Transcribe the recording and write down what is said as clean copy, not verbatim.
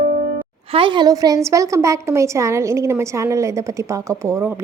Hi hello friends, welcome back to my channel. இன்றைக்கி நம்ம சேனலில் எதை பற்றி பார்க்க போகிறோம்?